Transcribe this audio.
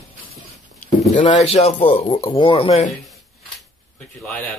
Then I ask y'all for a warrant, man. Put your light out.